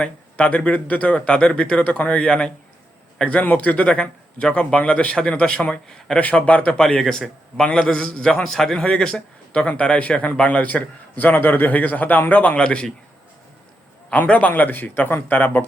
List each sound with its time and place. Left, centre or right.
0.0 s a man's voice: centre
14.1 s speech: centre